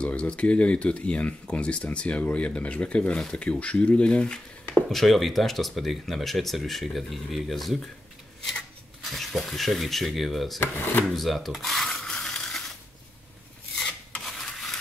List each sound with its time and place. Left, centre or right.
0.0 s speech: centre
4.8 s speech: centre
9.0 s speech: centre
10.6 s speech: left
11.1 s a sound: centre
13.7 s filing: centre
14.2 s rub: centre